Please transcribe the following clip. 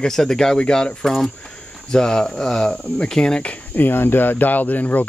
Like I said, the guy we got it from is a mechanic and dialed it in real